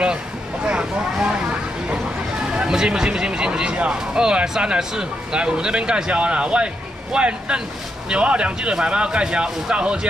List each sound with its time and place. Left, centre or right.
0.7 s vehicle: centre
2.5 s speech: centre